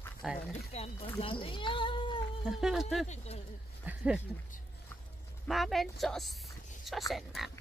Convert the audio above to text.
Mom and Josh. Josh and Mom.